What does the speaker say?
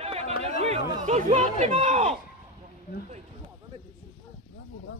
Ton joueur, Clément.